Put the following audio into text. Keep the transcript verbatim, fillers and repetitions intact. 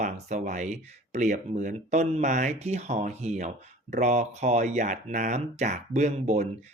างไสว เปรียบเหมือนต้นไม้ที่ห่อเหี่ยว รอคอยหยาดน้ำจากเบื้องบน